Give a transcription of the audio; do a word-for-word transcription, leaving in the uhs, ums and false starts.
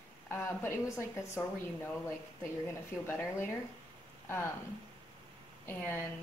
Uh, but it was like that sore where you know like that you're gonna feel better later. Um, and.